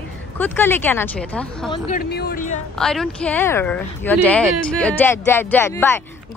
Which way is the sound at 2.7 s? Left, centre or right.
Centre.